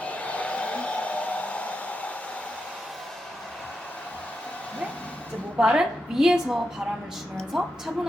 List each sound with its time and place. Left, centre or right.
0.0 s hair dryer: left
5.5 s a woman's voice: centre